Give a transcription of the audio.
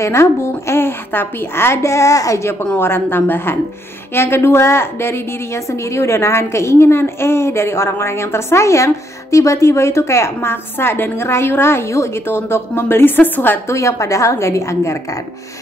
Nabung, tapi ada aja pengeluaran tambahan. Yang kedua, dari dirinya sendiri udah nahan keinginan, dari orang-orang yang tersayang tiba-tiba itu kayak maksa dan ngerayu-rayu gitu untuk membeli sesuatu yang padahal nggak dianggarkan.